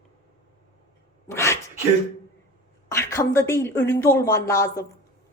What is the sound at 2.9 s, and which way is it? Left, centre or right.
A woman's voice, centre.